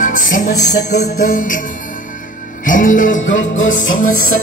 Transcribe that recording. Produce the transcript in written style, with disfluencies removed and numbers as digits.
समझ सको तो हम लोगों को समझ।